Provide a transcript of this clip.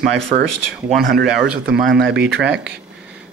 My first 100 hours with the Minelab E-Trac.